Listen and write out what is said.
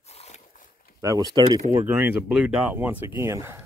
That was 34 grains of blue dot once again.